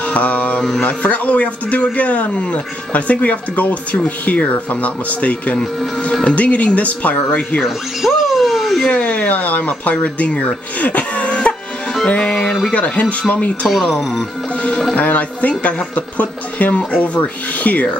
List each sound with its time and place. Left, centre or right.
0.1 s a man's voice: left
0.6 s music: centre
0.8 s a man's voice: left
7.6 s a sound: centre
8.8 s a man's voice: left
12.1 s music: left
12.7 s a man's voice: left
13.7 s speech: centre
15.0 s a man's voice: left